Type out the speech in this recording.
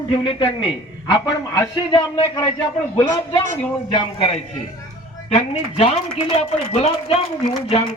ठेवले त्यांनी. आपण असे जाम नाही करायचे, आपण गुलाबजाम घेऊन जाम करायचे. त्यांनी जाम केले, आपण गुलाबजाम घेऊन जाम.